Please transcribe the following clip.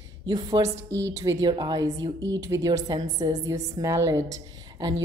You first eat with your eyes, you eat with your senses, you smell it, and